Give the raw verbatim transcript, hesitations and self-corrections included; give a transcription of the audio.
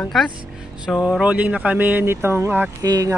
Angkas. So rolling na kami nitong aking